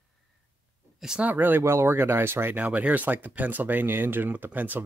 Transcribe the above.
It's not really well organized right now, but here's like the Pennsylvania engine with the Pennsylvania.